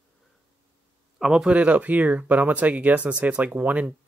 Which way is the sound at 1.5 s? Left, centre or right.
Right.